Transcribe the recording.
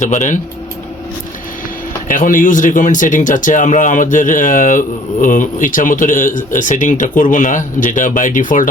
পারেন। এখন use recommend setting চাচ্ছে, আমরা আমাদের ইচ্ছা মতো সেটিংটা করব না, যেটা বাই ডিফল্ট।